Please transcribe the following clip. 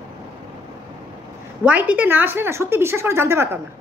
ওয়াইটিতে না আসলে না সত্যি বিশ্বাস করে জানতে পারতাম না।